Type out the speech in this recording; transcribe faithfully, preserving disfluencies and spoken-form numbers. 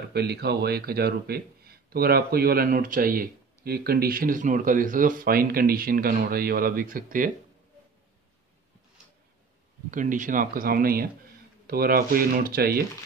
रुपये लिखा हुआ है, एक हज़ार रुपये। तो अगर आपको ये वाला नोट चाहिए, ये कंडीशन इस नोट का देख सकते हो, फाइन कंडीशन का नोट है ये वाला, देख सकते हैं, कंडीशन आपके सामने ही है। तो अगर आपको ये नोट चाहिए।